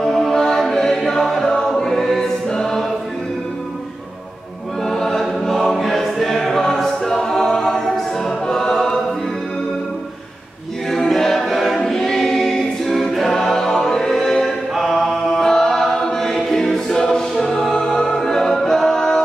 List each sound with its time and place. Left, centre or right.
0.0 s a capella: centre
4.8 s choir: centre
10.9 s choir: centre